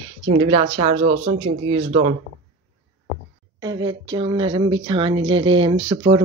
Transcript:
Şimdi biraz şarj olsun çünkü %10. Evet canlarım, bir tanelerim, spor.